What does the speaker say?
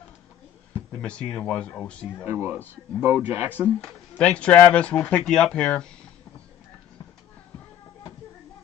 The Messina was OC, though. It was. Bo Jackson. Thanks, Travis. We'll pick you up here.